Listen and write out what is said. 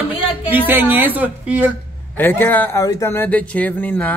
Dicen eso y el... Es que ahorita no es de chef ni nada.